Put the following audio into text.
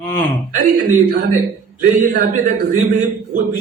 အဲ့ဒီအနေအထားနဲ့ လေယာဉ်လာပစ်တဲ့ ကစင်းဘေးဝပ်ပြီး။